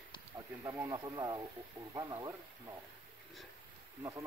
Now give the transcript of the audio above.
Aquí andamos en una zona urbana, ¿verdad? No. Una zona.